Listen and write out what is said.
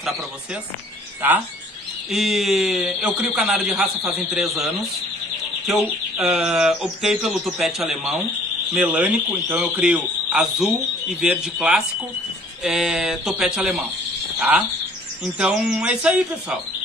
Mostrar pra vocês, tá? E eu crio canário de raça fazem 3 anos, que eu optei pelo topete alemão, melânico, então eu crio azul e verde clássico, topete alemão, tá? Então é isso aí, pessoal.